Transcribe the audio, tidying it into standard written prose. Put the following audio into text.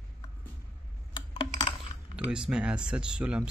तो इसमें as such जो लम्प्स।